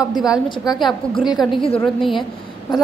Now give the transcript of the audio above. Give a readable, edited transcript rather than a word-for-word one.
आप दीवार में चिपका के आपको ग्रिल करने की ज़रूरत नहीं है। मतलब।